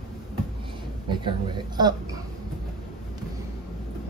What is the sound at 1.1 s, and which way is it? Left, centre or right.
Speech, centre.